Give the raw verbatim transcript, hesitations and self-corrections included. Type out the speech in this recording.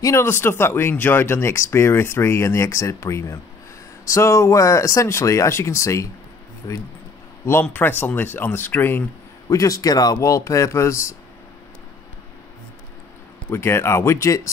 You know, the stuff that we enjoyed on the Xperia three and the X Z Premium. So uh, essentially, as you can see, we long press on this on the screen, we just get our wallpapers, we get our widgets.